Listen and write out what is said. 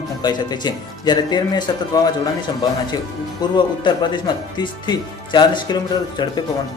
ફૂંકાઈ શકે છે. જ્યારે 13મીએ સતત વાવાઝોડાની સંભાવના છે. પૂર્વ ઉત્તર પ્રદેશમાં 30થી 40 કિલોમીટર ઝડપે પવન.